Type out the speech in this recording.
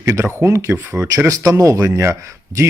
Підрахунків через встановлення.